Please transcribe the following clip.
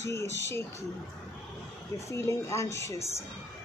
Is shaky. You're feeling anxious.